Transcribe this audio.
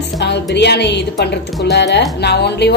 பிரியாணி இது பண்ணுறதுக்குள்ளார நான் ஒன்லி.